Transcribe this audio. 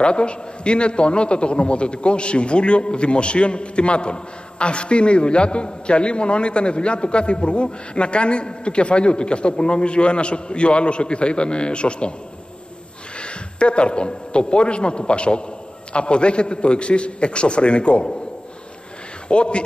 Κράτος είναι το Ανώτατο Γνωμοδοτικό Συμβούλιο Δημοσίων Κτημάτων. Αυτή είναι η δουλειά του και αλίμονο αν ήταν η δουλειά του κάθε υπουργού να κάνει του κεφαλιού του και αυτό που νόμιζε ο ένας ή ο άλλος ότι θα ήταν σωστό. Τέταρτον, το πόρισμα του ΠΑΣΟΚ αποδέχεται το εξής εξωφρενικό, ότι